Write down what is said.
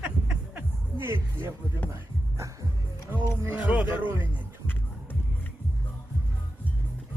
Нет, я понимаю. Но у меня здоровья нет.